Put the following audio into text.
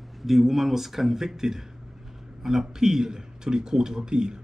The woman was convicted and appealed to the Court of Appeal.